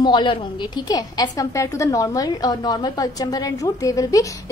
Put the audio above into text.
Smaller होंगे, ठीक है, as compare to the normal pulp chamber and root, they will be.